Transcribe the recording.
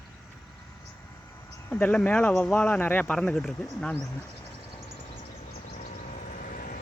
அதெல்லாம் மேலே வவ்வாலாக நிறையா பறந்துக்கிட்டு இருக்குது. நான் தெரியல.